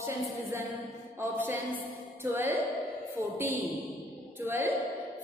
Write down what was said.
Options, listen. Options 12, 14. 12,